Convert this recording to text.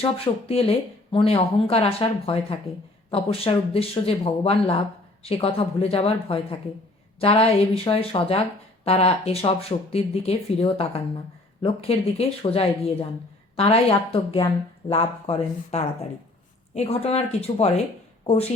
সব শক্তি এলে মনে অহংকার আসার ভয় থাকে। তপস্যার উদ্দেশ্য যে ভগবান লাভ, সে কথা ভুলে যাবার ভয় থাকে। যারা এ বিষয়ে সজাগ, তারা এসব শক্তির দিকে ফিরেও তাকান না, লক্ষ্যের দিকে সোজা এগিয়ে যান। তাঁরাই আত্মজ্ঞান লাভ করেন তাড়াতাড়ি। এ ঘটনার কিছু পরে কৌশিক।